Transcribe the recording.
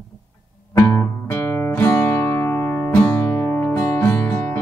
(no speech)